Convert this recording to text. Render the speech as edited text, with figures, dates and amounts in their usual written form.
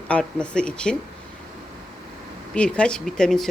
Artması için birkaç vitamin.